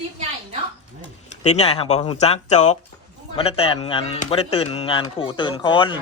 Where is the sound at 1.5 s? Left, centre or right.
Centre.